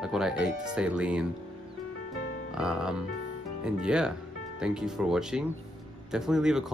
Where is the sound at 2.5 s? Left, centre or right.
Centre.